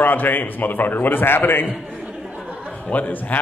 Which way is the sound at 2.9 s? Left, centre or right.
Left.